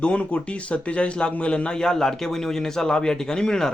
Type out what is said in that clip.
2 कोटी 47 लाख महिलांना या लाडक्या बहीण योजनेचा लाभ या ठिकाणी मिळणार.